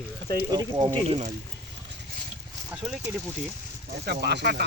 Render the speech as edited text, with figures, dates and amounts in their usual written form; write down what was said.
আচ্ছা, এটা কি পুঁটি? আসলে কি এটা পুঁটি? একটা বাসা।